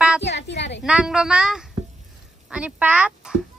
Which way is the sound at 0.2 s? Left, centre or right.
Left.